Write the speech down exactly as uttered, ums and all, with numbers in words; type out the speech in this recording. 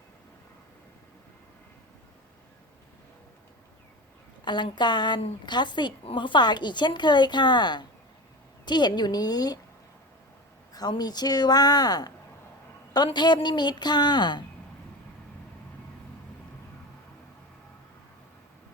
อลังการคลาสสิกมาฝากอีกเช่นเคยค่ะ ที่เห็นอยู่นี้ เขามีชื่อว่า ต้นเทพนิมิตค่ะ